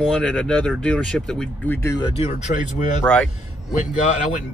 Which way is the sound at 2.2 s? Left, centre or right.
Left.